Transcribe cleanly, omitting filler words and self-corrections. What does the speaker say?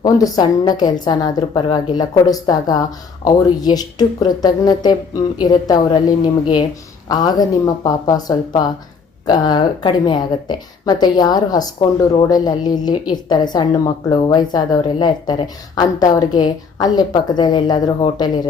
ಒಂದು ಸಣ್ಣ ಕೆಲಸನಾದರೂ ಪರವಾಗಿಲ್ಲ, ಕೊಡಿಸಿದಾಗ ಅವರು ಎಷ್ಟು ಕೃತಜ್ಞತೆ ಇರುತ್ತೆ ಅವರಲ್ಲಿ ನಿಮಗೆ. ಆಗ ನಿಮ್ಮ ಪಾಪ ಸ್ವಲ್ಪ ಕಡಿಮೆ ಆಗುತ್ತೆ. ಮತ್ತು ಯಾರು ಹಸ್ಕೊಂಡು ರೋಡಲ್ಲಿ ಅಲ್ಲಿ ಇಲ್ಲಿ ಇರ್ತಾರೆ, ಸಣ್ಣ ಮಕ್ಕಳು, ವಯಸ್ಸಾದವರೆಲ್ಲ ಇರ್ತಾರೆ, ಅಂಥವ್ರಿಗೆ ಅಲ್ಲೇ ಪಕ್ಕದಲ್ಲಿ ಎಲ್ಲಾದರೂ ಹೋಟೆಲ್ ಇರುತ್ತೆ.